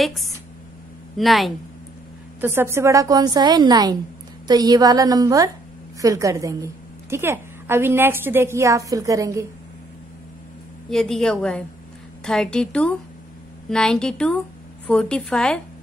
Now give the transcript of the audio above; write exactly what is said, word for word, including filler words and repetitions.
Six, nine. तो सबसे बड़ा कौन सा है? नाइन। तो ये वाला नंबर फिल कर देंगे। ठीक है, अभी नेक्स्ट देखिए आप फिल करेंगे। ये दिया हुआ है thirty two, ninety two, forty five।